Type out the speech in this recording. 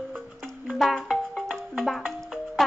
Ba, ba.